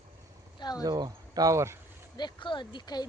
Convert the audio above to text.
જો ટાવર. દેખો, દિખાઈ.